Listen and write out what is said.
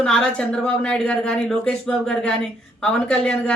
నారా చంద్రబాబు నాయుడు గారు కానీ, లోకేష్ బాబు గారు కానీ, పవన్ కళ్యాణ్ గారు.